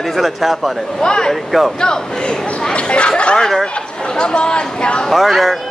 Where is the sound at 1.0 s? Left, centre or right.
Left.